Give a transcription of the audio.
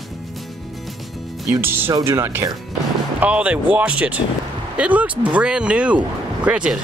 You so do not care. Oh, they washed it. It looks brand new. Granted,